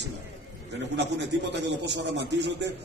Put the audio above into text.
Σήμερα. Δεν έχουν να πούνε τίποτα για το πώς οραματίζονται.